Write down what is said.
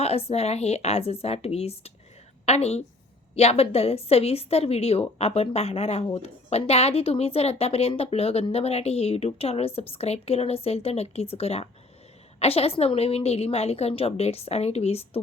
असणार आहे आजचा ट्विस्ट आणि याबद्दल सविस्तर व्हिडिओ आपण पाहणार आहोत. पण त्याआधी तुम्ही जर आतापर्यंत आपलं गंध मराठी हे YouTube channel subscribe केलं नसेल तर नक्कीच करा. अशाच नवनवीन डेली मालिकांचे अपडेट्स आणि ट्विस्ट.